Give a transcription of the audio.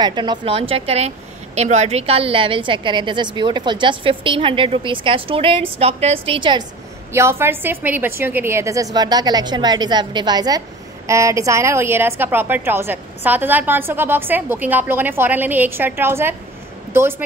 Pattern of lawn check करें, embroidery का level check करें। This is beautiful, just 1500 rupees का। Students, doctors, teachers, ये ऑफर सिर्फ मेरी बच्चियों के लिए है। This is Warda collection by designer और ये रहा इसका प्रॉपर ट्राउजर। 7500 का बॉक्स है। बुकिंग आप लोगों ने फ़ौरन लेनी। एक शर्ट ट्राउजर, दो इसमें।